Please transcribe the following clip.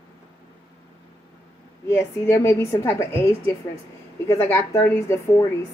Yeah, see, there may be some type of age difference because I got 30s to 40s.